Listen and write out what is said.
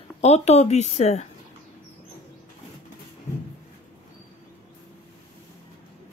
Autobus.